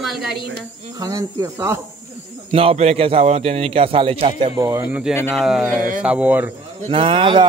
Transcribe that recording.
Margarina. Han entiesado. No, pero es que el sabor no tiene ni que sal echaste vos. No tiene nada de sabor. Nada.